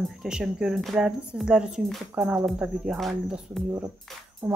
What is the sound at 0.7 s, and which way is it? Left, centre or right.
Speech, centre.